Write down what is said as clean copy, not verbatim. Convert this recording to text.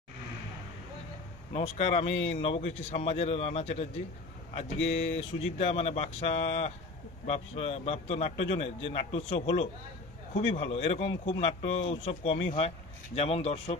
নমস্কার, আমি নবকৃষ্টি সাম্রাজ্যের রানা চ্যাটার্জি। আজকে সুজিতদা মানে বাক্সা প্রাপ্ত নাট্যজনের যে নাট্য উৎসব হলো, খুবই ভালো। এরকম খুব নাট্য উৎসব কমই হয়, যেমন দর্শক।